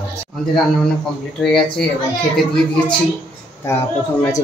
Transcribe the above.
আমাদের রান্নাবান্না কমপ্লিট হয়ে গেছে এবং খেতে দিয়ে দিয়েছি। তা প্রথম ম্যাচে।